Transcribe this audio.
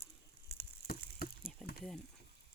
นี่เพื่อนๆ